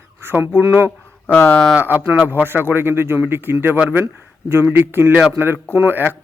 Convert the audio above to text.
সম্পূর্ণ আপনারা ভরসা করে কিন্তু জমিটি কিনতে পারবেন। জমিটি কিনলে আপনাদের কোনো এক